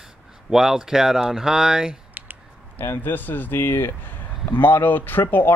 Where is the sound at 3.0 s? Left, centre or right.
Left.